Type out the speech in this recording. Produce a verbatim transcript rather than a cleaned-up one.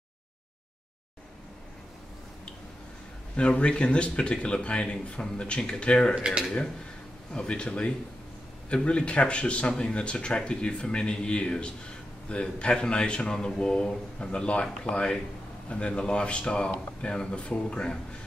Now, Rick, in this particular painting from the Cinque Terre area of Italy, it really captures something that's attracted you for many years, the patination on the wall and the light play and then the lifestyle down in the foreground.